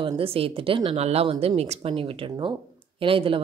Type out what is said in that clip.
வந்து சேர்த்துட்டு நான் நல்லா வந்து மிக்ஸ் பண்ணி விட்டுடணும். ஏன்னா இதில்